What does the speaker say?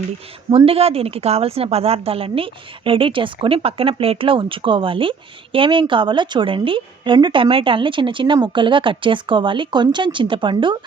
ముందుగా దీనికి కావలసిన పదార్థాలన్నీ రెడీ చేసుకొని పక్కన ప్లేట్లో ఉంచుకోవాలి. ఏమేం కావాలో చూడండి. 2 టమాటాలని చిన్న చిన్న ముక్కలుగా కట్ చేసుకోవాలి. కొంచెం చింతపండు.